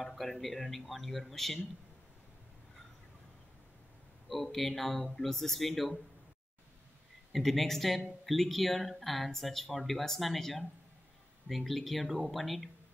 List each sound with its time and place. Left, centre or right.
0.0 s speech: centre
4.3 s speech: centre
7.3 s speech: centre